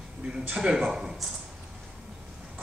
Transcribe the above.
우리는 차별받고 있고.